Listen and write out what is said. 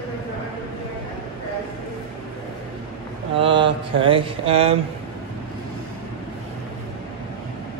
Okay.